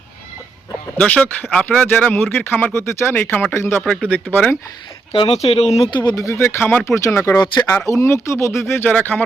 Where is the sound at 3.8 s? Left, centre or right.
Centre.